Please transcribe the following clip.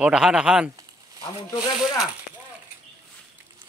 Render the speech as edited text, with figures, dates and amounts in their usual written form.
Oh, tahan, tahan. Amun tuh kan, Bu, nah.